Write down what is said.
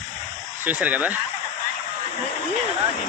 చూశారు కదా.